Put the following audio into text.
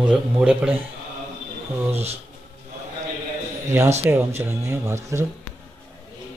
मुड़े पड़े हैं और यहाँ से हम चलेंगे बाहर की तरफ।